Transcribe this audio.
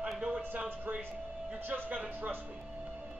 I know it sounds crazy. You just gotta trust me.